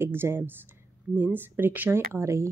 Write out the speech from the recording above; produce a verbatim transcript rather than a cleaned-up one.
Exams, means परीक्षाएं आ रही।